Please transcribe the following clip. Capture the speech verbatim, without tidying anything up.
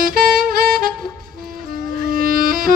(no speech)